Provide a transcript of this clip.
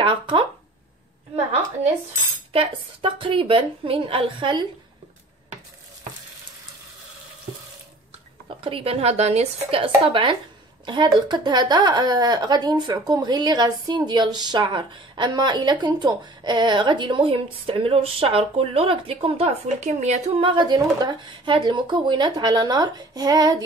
ملعقة مع نصف كأس تقريبا من الخل، تقريبا هذا نصف كأس. طبعا هذا القد هذا غادي ينفعكم غير les racines ديال الشعر، اما الا كنتو غادي المهم تستعملوا الشعر كله راه قلت لكم ضعفوا الكمية. ثم غادي نوضع هاد المكونات على نار هادئة.